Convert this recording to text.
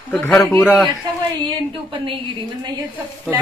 तो घर पूरा अच्छा हुआ ये इनके ऊपर नहीं गिरी, वरना ये सब। तो।